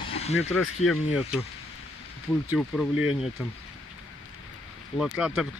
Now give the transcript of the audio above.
Метросхем нету в пульте управления там. Локатор.